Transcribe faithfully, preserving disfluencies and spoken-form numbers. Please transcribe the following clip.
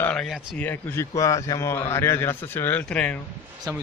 Allora ragazzi, eccoci qua, siamo arrivati alla stazione del treno. Siamo.